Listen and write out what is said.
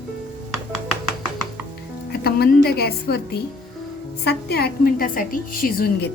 आता मंद गॅसवरती 7 ते 8 मिनिटासाठी शिजून घेते.